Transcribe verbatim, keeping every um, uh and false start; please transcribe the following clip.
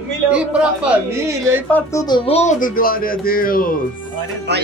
E pra família, e pra todo mundo, glória a Deus. Glória a Deus.